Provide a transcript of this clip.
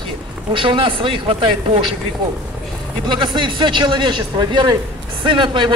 Потому что у нас своих хватает по уши грехов. И благослови все человечество верой в Сына Твоего.